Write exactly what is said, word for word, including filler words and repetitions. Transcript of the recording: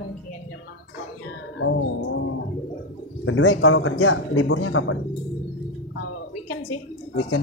Mungkin jam nongkrongnya. Oh. Berdua kalau kerja liburnya kapan? Kalau weekend sih. Weekend.